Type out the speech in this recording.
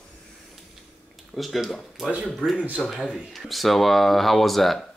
It was good though. Why is your breathing so heavy? So, how was that?